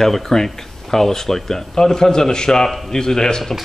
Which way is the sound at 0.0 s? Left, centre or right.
Centre.